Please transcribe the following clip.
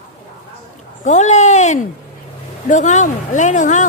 Cố lên. Được không? Lên được không?